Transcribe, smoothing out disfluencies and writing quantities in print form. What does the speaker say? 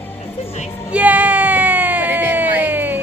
That's a nice Yay!